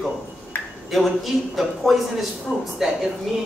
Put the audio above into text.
They would eat the poisonous fruits that if me and